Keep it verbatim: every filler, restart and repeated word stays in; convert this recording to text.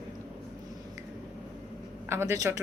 আমাদের চট্টগ্রাম।